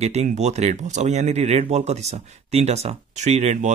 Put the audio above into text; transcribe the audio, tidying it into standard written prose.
Getting both red balls. अब यहाँनिर red बल कति छ? तिनवटा छ, थ्री रेड बल।